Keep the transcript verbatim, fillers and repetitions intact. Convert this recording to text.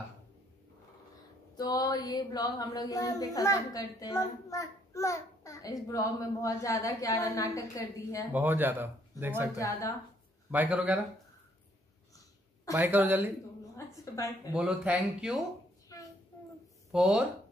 तो ये ब्लॉग हम लोग यहीं पे खत्म करते हैं। इस ब्लॉग में बहुत ज्यादा क्यारा नाटक कर दी है, बहुत ज्यादा, देख सकते हैं। बहुत ज्यादा। बाय करो क्यारा, बाय करो जल्दी, दोनों हाथ से बाय करो। बोलो thank you for.